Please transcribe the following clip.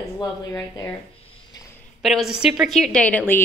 It's lovely right there. But it was a super cute date at least.